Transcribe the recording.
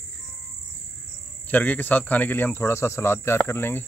चरगे के साथ खाने के लिए हम थोड़ा सा सलाद तैयार कर लेंगे।